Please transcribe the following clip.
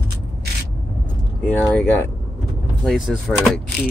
You know, you got places for the key.